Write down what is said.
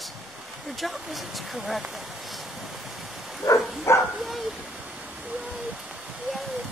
Your job isn't to correct us. Yay! Yay! Yay!